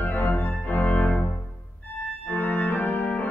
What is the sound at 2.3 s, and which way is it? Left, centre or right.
Organ, left.